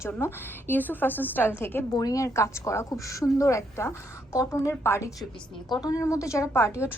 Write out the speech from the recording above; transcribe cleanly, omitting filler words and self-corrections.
জন্য Yusuf fashion style থেকে boring এর কাজ করা খুব সুন্দর একটা কটনের party three piece নিয়ে। কটনের মধ্যে যারা পার্টি।